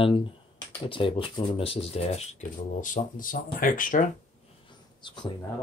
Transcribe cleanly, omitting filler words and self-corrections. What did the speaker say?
And a tablespoon of Mrs. Dash to give it a little something, something extra. Let's clean that up.